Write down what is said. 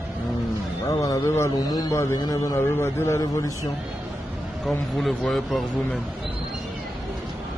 Baba wanabeba Lumumba, wengine wanabeba de la Révolution, comme vous le voyez par vous-même.